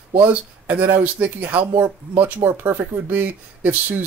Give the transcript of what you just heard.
was, and then I was thinking how much more perfect it would be if